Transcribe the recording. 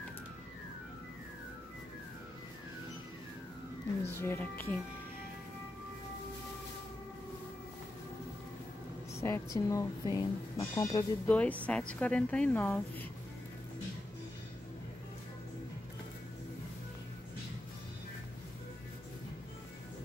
Vamos ver aqui. 7,90. Na compra de dois, 7,49.